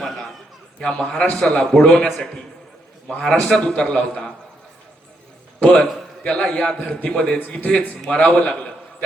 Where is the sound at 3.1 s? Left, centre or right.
Centre.